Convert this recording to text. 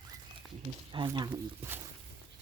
พาย่างอีก